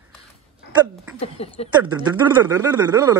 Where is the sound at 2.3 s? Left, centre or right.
Centre.